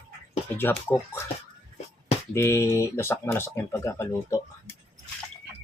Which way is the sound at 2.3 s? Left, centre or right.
Centre.